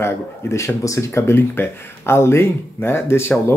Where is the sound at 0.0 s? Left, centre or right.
Left.